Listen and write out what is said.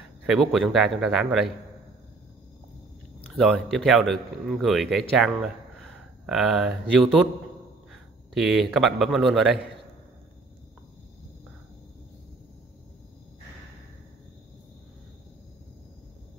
Facebook của chúng ta, chúng ta dán vào đây. Rồi tiếp theo được gửi cái trang YouTube thì các bạn bấm vào luôn vào đây.